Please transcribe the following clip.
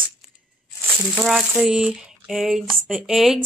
Some broccoli, eggs. The eggs.